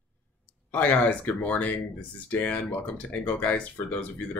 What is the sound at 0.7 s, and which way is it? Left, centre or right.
Speech, left.